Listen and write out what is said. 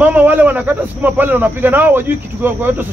Mama wale wanakata sukuma pale wanapiga na hao wajui kitu kwa yote.